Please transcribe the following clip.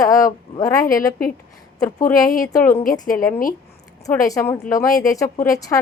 राहिलेलं पीठ, तर पुऱ्याही तळून घेतलेल्या मी थोड्याशा. म्हटलं मैद्याच्या पुऱ्या छान.